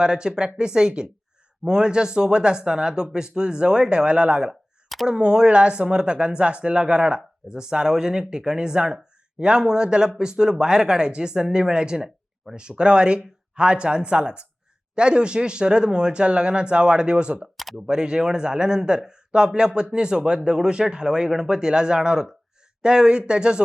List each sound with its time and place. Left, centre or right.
0.0 s speech: centre